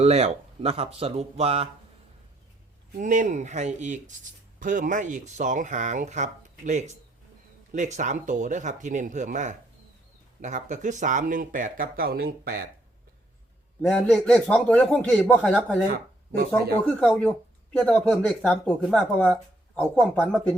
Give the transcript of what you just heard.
แล้วนะครับ สรุปว่า เน้นให้อีกเพิ่มมาอีกสองหางครับ เลขสามตัวด้วยครับ ที่เน้นเพิ่มมานะครับ ก็คือ318กับ918 แม่นเลขสองตัวยังคงที่บ่ขยับขยาย ครับ เลขสองตัวคือเก่าอยู่ เพียงแต่ว่าเพิ่มเลขสามตัวขึ้นมาเพราะว่าเอาความฝันมาเป็น